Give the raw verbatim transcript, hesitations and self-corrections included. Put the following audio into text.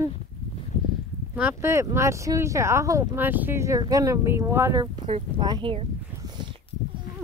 My foot, my shoes are, I hope my shoes are gonna be waterproof by here.